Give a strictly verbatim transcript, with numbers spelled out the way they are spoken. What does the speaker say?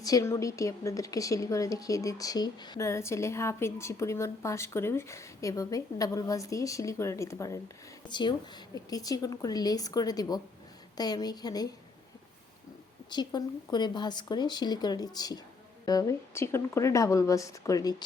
নিচের মুড়িটি আপনাদেরকে সেলাই করে দেখিয়ে দিচ্ছি। আপনারা চাইলে হাফ ইঞ্চি পরিমাণ পাশ করেও এভাবে ডাবল ভাঁজ দিয়ে সেলাই করে নিতে পারেন। নিচেও একটি চিকন করে লেস করে দিব, তাই আমি এখানে চিকন করে ভাঁজ করে সেলাই করে নিচ্ছি। এভাবে চিকন করে ডাবল ভাঁজ করে নিচ্ছি।